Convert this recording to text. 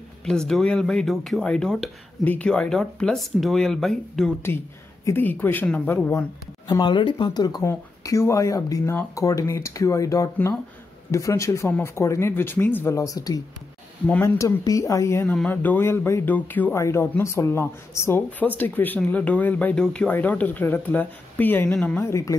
Plus dou L by dou q I dot dq I dot plus dou L by dou t. இது equation number 1. நம்ம already பார்த்துருக்கோம், QI அப்படின்னா coordinate, QI டாட்னா differential form of coordinate, which means velocity. Momentum PI நம்ம dou L by dou q I டாட்னு சொல்லலாம். So first ஈக்குவேஷனில் dou L by dou q I dot இருக்கிற இடத்துல பிஐன்னு நம்ம ரீப்ளேஸ்.